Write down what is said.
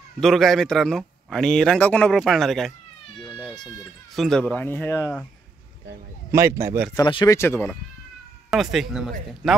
दुर्गा आहे मित्रांनो. आणि रंगा कोणाबरोबर पाळणार आहे काय? सुंदर बरोबर. आणि ह्या माहीत नाही. बरं, चला, शुभेच्छा तुम्हाला. नमस्ते. नमस्ते. नाव?